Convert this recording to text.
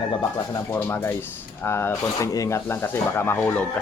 Nagbabaklas ng forma, guys. Konting ingat lang kasi baka mahulog.